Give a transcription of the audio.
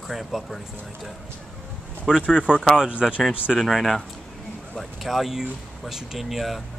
Cramp up or anything like that. What are 3 or 4 colleges that you're interested in right now? Like Cal U, West Virginia,